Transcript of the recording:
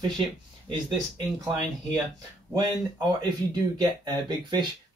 Fish it is this incline here. When or if you do get a big fish,